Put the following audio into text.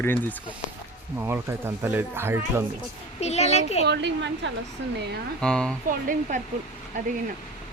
Green తీసుకో. మామూలుగా అయితే అంత లేదు, హైట్లో ఉంది. పిల్లలకి. ఫోల్డింగ్ మంచాలు వస్తున్నాయా? Folding purple అదిగిన.